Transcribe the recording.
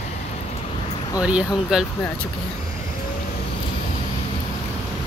और ये हम गल्फ़ में आ चुके हैं।